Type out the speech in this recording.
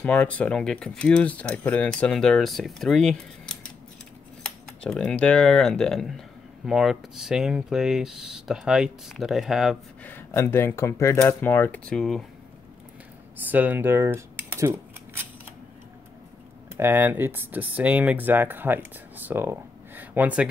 Mark so I don't get confused. I put it in cylinder, say 3, shove it in there, and then mark the same place, the height that I have, and then compare that mark to cylinder 2, and it's the same exact height. So once again,